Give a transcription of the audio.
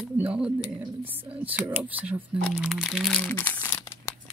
Noodles. Ang sarap-sarap ng noodles.